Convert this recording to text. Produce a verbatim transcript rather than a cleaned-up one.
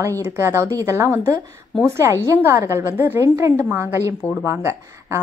இருக்குது. அதாவது இதெல்லாம் வந்து மோஸ்ட்லி ஐயங்கார்கள் வந்து ரெண்டு ரெண்டு மாங்கல்யம் போடுவாங்க.